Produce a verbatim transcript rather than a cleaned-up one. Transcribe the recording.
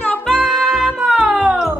¡Nos vamos!